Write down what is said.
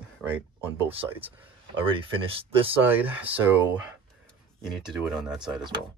right, on both sides. I already finished this side, so you need to do it on that side as well.